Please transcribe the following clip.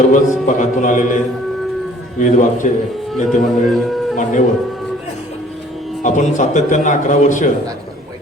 सर्वच भागातून आलेले विविध भागचे नेते मंडळी, मान्यवर, आपण सातत्यानं 11 वर्ष.